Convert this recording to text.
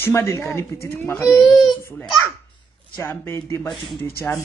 Si ma deli ka ni petite kumakan mɛn réseaux sociaux la yan. Cɛ, an bɛɛ ye denbatigiw de ye, cɛ, an.